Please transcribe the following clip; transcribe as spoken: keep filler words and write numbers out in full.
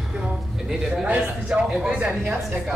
Genau. Nee, der will, reißt dich auch er will dein Herz ergattern.